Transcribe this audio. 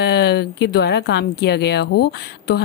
के द्वारा काम किया गया हो तो।